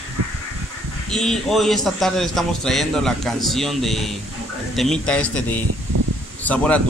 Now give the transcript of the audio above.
Y hoy, esta tarde, estamos trayendo la canción de el temita este de Sabor a